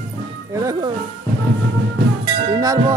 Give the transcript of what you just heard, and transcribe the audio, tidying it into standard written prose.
এ দেখো ইনার।